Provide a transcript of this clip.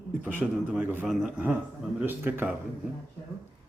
I poszedłem do mojego vana, aha, mam resztkę kawy, nie?